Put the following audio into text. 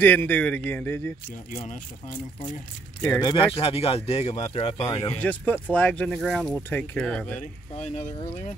Didn't do it again, did you? You want us to find them for you? Yeah, maybe I should have you guys dig them after I find them. Just put flags in the ground, we'll take care of it. Buddy. Probably another early one.